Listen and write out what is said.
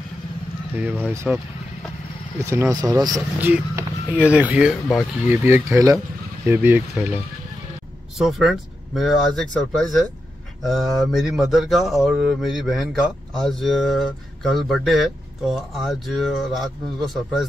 तो ये भाई साहब इतना सारा सब्जी, ये देखिए, बाकी ये भी एक थैला, ये भी एक थैला। सो फ्रेंड्स, मेरा आज एक सरप्राइज़ है मेरी मदर का और मेरी बहन का। आज कल बर्थडे है, तो आज रात में उनको सरप्राइज़।